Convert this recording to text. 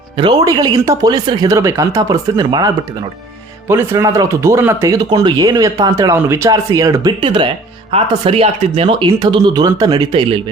ರೌಡಿಗಳಿಗಿಂತ ಪೊಲೀಸರಿಗೆ ಹೆದರಬೇಕು ಅಂತ ಪರಿಸ್ಥಿತಿ ನಿರ್ಮಾಣ ಆಗ್ಬಿಟ್ಟಿದೆ ನೋಡಿ. ಪೊಲೀಸರೇನಾದ್ರೂ ಅವತ್ತು ದೂರನ್ನ ತೆಗೆದುಕೊಂಡು ಏನು ಎತ್ತ ಅಂತೇಳಿ ಅವನು ವಿಚಾರಿಸಿ ಎರಡು ಬಿಟ್ಟಿದ್ರೆ ಆತ ಸರಿ ಆಗ್ತಿದ್ನೇನೋ, ಇಂಥದ್ದೊಂದು ದುರಂತ ನಡೀತಾ ಇರ್ಲಿಲ್ವೇ.